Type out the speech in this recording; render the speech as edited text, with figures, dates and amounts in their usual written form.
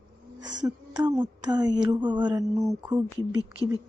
ಸುತ್ತಮುತ್ತ ಇರುವವರನ್ನು ಕೂಗಿ ಬಿಕ್ಕಿ.